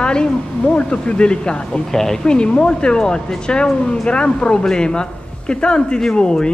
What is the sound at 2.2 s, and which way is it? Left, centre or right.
A man's voice, left.